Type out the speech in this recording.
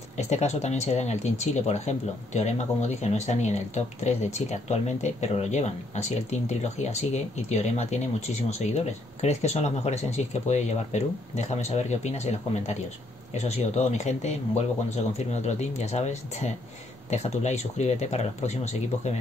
Este caso también se da en el Team Chile, por ejemplo. Teorema, como dije, no está ni en el top 3 de Chile actualmente, pero lo llevan. Así el Team Trilogía sigue y Teorema tiene muchísimos seguidores. ¿Crees que son los mejores MCs que puede llevar Perú? Déjame saber qué opinas en los comentarios. Eso ha sido todo, mi gente. Vuelvo cuando se confirme otro team, ya sabes. Deja tu like y suscríbete para los próximos equipos que